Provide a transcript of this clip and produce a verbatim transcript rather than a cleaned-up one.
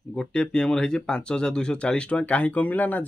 ଗୋଟିଏ ପିଏମ୍ର ହେଇଛି ପାଞ୍ଚ ହଜାର ଦୁଇଶହ ଚାଳିଶ ଟଙ୍କା। କାହିଁ କମିଲା ନା?